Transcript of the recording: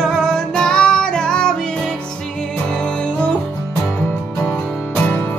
Or night, I'll be next to you.